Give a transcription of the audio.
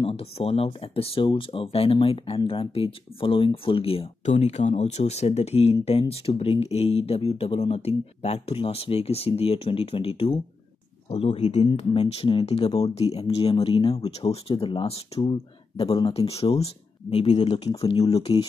On the Fallout episodes of Dynamite and Rampage following Full Gear. Tony Khan also said that he intends to bring AEW Double or Nothing back to Las Vegas in the year 2022, although he didn't mention anything about the MGM Arena, which hosted the last two Double or Nothing shows. Maybe they're looking for new locations.